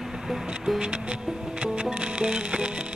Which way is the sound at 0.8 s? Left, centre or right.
Right.